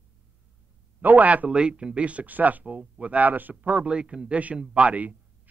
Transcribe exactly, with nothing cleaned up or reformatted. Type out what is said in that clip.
No athlete can be successful without a superbly conditioned body.